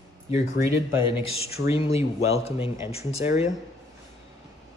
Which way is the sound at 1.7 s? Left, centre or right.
Left.